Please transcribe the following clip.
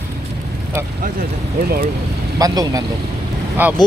아, 자, 얼마? 만동, 만동. 아, 뭐.